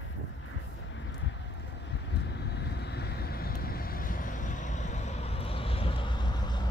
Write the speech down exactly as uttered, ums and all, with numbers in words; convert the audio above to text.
(no speech)